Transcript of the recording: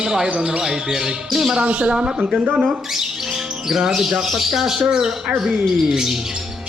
Donroe Ivory. Maraming salamat. Ang ganda, no? Grabe, jackpot ka, Sir Arvin.